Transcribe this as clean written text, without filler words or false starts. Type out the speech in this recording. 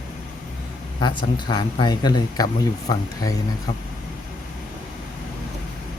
ละสังขารไปก็เลยกลับมาอยู่ฝั่งไทยนะครับ